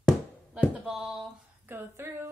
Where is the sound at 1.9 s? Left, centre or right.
Right.